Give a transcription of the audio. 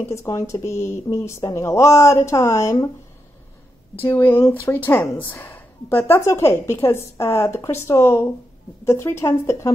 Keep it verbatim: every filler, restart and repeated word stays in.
Is going to be me spending a lot of time doing three tens, but that's okay because uh, the crystal, the three tens that come